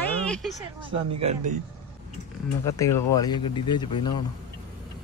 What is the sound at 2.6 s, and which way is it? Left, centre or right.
Speech, centre.